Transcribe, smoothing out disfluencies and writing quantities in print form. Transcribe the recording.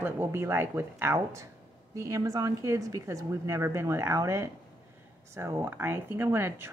Will be like without the Amazon Kids, because we've never been without it. So I think I'm going to